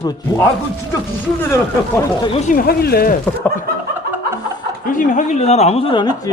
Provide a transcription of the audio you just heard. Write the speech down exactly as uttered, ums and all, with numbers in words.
뭐, 아, 그건 진짜 구십 년대잖아요. 자, 열심히 하길래 열심히 하길래 나는 아무 소리 안 했지.